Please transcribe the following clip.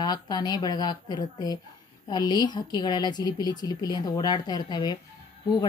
ಆಗ್ತಾನೆ ಬೆಳಗಾಗ್ತಿರುತ್ತೆ. ಅಲ್ಲಿ ಹಕ್ಕಿಗಳೆಲ್ಲ ಚಿಲಿಪಿಲಿ ಚಿಲಿಪಿಲಿ ಅಂತ ಓಡಾಡ್ತಾ ಇರ್ತವೆ. ಹೂಗಳು.